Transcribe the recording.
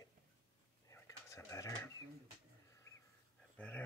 There we go. Is that better? Is that better?